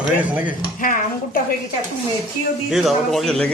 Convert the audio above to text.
হয়ে গেছে নাকি? হ্যাঁ, আমগুড়টা হয়ে গেছে, একটু মেথিও দিয়ে দাও, তোমার লেগে।